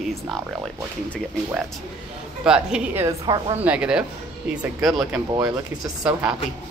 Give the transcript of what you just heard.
He's not really looking to get me wet. But he is heartworm negative. He's a good looking boy. Look, he's just so happy.